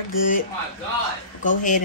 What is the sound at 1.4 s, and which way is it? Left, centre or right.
Speech, centre.